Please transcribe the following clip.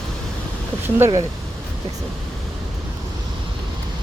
খুব সুন্দর গাড়ি দেখছেন।